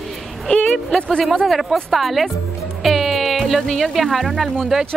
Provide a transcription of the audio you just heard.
Y les pusimos a hacer postales. Los niños viajaron al mundo de